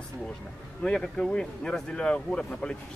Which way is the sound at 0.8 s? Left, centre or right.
Centre.